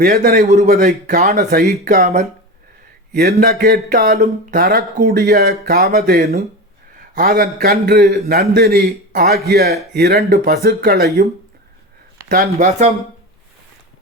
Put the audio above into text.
வேதனை உறுவதைக் காண சகிக்காமல் என்ன கேட்டாலும் தரக்கூடிய காமதேனு, அதன் கன்று நந்தினி ஆகிய இரண்டு பசுக்களையும் தன் வசம்.